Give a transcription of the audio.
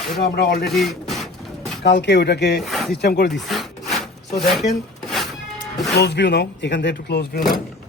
ওটা আমরা অলরেডি কালকে ওটাকে সিস্টেম করে দিচ্ছি। সো দেখেন, ক্লোজ ভিউ নাও, এখান থেকে একটু ক্লোজ ভিউ নাও।